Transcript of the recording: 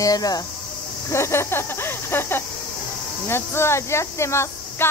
える。夏を味わってますか？